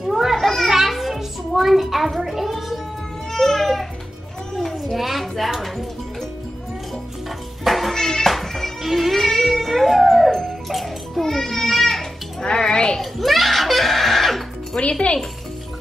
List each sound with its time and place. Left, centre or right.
0.0 s children playing: centre
0.4 s children playing: centre
0.7 s a sound: centre
3.3 s baby cry: centre
4.8 s a sound: centre
7.6 s music: centre
12.4 s a sound: centre
13.0 s music: centre
14.8 s speech: left